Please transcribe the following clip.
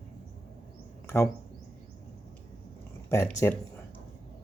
เอา 87